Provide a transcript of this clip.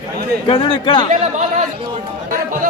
ఇక్కడ చూడు ఇక్కడ. జిల్లాల బాలరాజు.